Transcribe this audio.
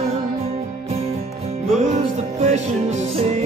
Moves the fish in the sea.